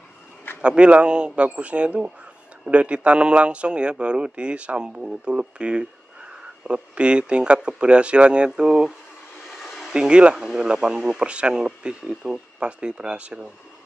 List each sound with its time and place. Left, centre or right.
0.6 s a man's voice: centre
9.6 s a sound: centre
9.9 s speech: centre